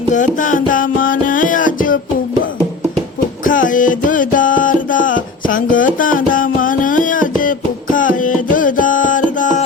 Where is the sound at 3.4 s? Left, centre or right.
Left.